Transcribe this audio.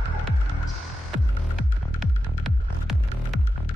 (no speech)